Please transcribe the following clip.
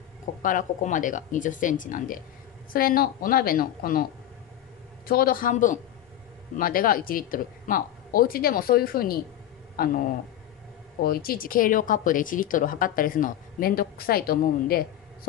こっからここまでが20センチなんで、それのお鍋のこのちょうど半分までが1リットル。まあ、お家でもそういうふうに、こういちいち計量カップで1リットル測ったりするのめんどくさいと思うんで、そ